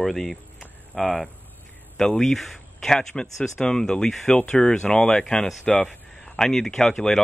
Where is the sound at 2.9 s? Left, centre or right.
Centre.